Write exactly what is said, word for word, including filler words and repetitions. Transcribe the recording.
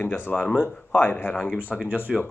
Sakıncası var mı? Hayır, herhangi bir sakıncası yok.